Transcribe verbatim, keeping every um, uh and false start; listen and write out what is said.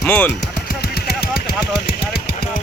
মন।